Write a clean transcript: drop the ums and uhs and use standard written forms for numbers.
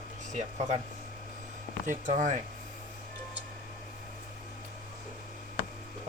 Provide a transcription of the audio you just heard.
เสียบเข้ากัน จึกก็ให้